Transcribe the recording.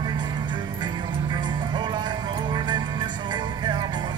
To me a whole lot more than this old cowboy.